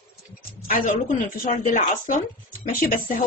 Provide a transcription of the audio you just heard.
عايزه أقول لكم ان الفشار دلع أصلا، ماشي، بس هو.